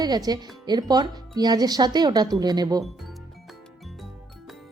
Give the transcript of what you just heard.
গেছে। এরপর পেঁয়াজের সাথে ওটা তুলে নেব।